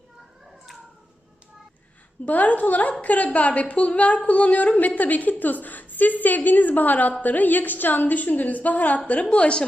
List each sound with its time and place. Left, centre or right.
2.2 s a woman's voice: left